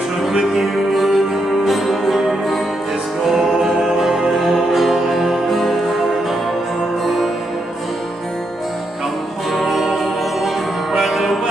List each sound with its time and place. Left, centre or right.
0.2 s music: centre
9.5 s music: centre